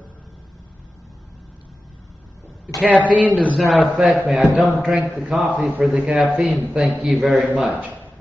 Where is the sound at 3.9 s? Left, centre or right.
Centre.